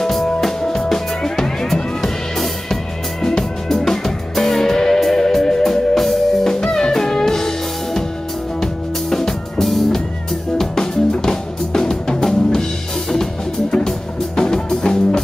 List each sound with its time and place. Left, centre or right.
0.0 s music: centre
9.1 s music: centre